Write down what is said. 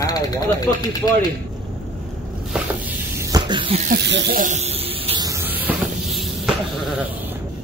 How the fuck you farting?